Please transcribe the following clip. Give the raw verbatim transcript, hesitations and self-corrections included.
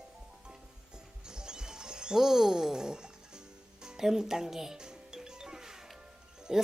오. 다음 단계. 이거.